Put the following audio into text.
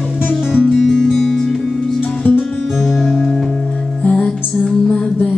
I turn my back.